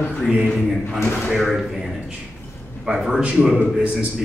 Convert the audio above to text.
Creating an unfair advantage. By virtue of a business being